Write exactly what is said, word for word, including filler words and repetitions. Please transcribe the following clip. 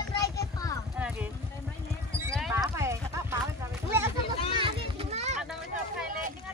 គេបាបែបាបាបែ លាក់ទៅមកវាទីមក អត់ដឹងថាថៃលេង។